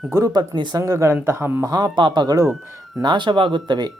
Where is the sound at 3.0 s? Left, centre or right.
Right.